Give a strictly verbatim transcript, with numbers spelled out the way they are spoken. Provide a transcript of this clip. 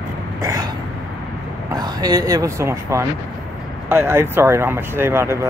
It, it was so much fun. I, I'm sorry I don't have much to say about it, but.